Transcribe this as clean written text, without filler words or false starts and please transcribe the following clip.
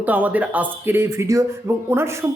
আমাদের আজকের এই ভিডিও এবং ওনার।